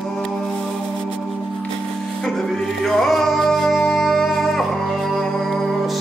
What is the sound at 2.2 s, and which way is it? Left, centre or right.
Music, centre.